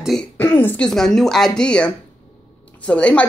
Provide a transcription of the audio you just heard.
Excuse me, a new idea. So they might